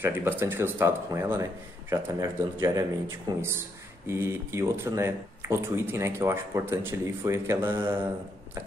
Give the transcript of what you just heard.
Já vi bastante resultado com ela, né? Já tá me ajudando diariamente com isso. E outra, né? Outro item, né, que eu acho importante ali foi aquela